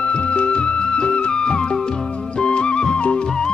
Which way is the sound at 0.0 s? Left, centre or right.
Left.